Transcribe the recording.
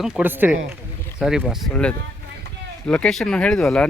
ಕೊಡಿಸ್ತೀರಿ. ಸರಿ ಬಾಸ್, ಒಳ್ಳೇದು. ಲೊಕೇಶನ್ ಹೇಳಿದ್ವಲ್ಲ.